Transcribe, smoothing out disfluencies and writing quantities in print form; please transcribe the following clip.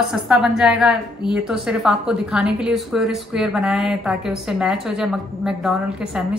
सस्ता बन जाएगा। ये तो सिर्फ आपको दिखाने के लिए स्क्वायर स्क्वायर बनाए हैं ताकि उससे मैच हो जाए मैकडोनल्ड के सैंडविच।